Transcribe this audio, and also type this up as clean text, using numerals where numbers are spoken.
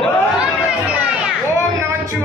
ஓம் நமச்சிவாய.